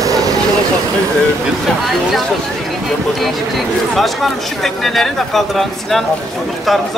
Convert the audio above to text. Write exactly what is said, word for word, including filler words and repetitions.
Başkanım, şu tekneleri de kaldıran Sinan muhtarımıza.